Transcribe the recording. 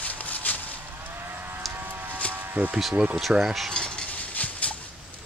Another piece of local trash.